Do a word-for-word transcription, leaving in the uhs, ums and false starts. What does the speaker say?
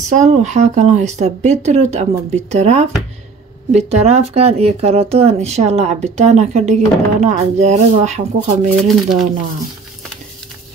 Waxaa kaloo haystaa beetroot ama bitaraaf. Bitaraafkan iyo karootadan insha Allah cabitaana ka dhigi doonaa. Canjeerada waxaan ku khamiirin doonaa.